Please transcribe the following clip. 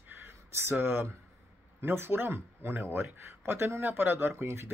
Să ne-o furăm uneori, poate nu neapărat doar cu infidelitate.